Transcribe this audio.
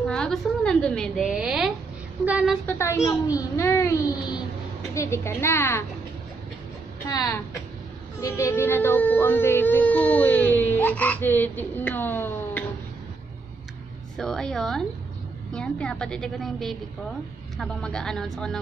Ha? Gusto mo nang dumede? Mag-announce pa tayo ng winner eh. Dede ka na. Ha? Dede na daw po ang baby ko eh. Dede na. So, ayun. Yan, pinapadede ko na yung baby ko habang mag-a-announce ako ng